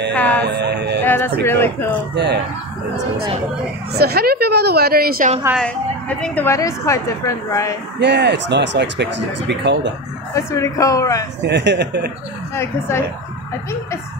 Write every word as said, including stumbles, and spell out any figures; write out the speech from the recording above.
Cats. Yeah, yeah, Yeah, that's really cool. Yeah, it's awesome. So how do you feel about the weather in Shanghai? I think the weather is quite different, right? Yeah, it's nice. I expected it to be colder. It's really cold, right? Yeah, because I, I think it's.